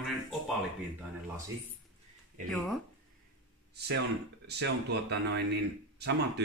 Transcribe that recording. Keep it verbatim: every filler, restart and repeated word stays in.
Opaalipintainen lasi. Eli Joo. Se on, se on tuota noin, niin.